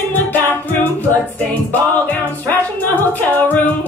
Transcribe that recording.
In the bathroom, bloodstains, ball gowns, trash in the hotel room.